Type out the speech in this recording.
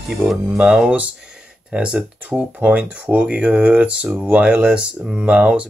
Keyboard mouse. It has a 2.4 gigahertz wireless mouse.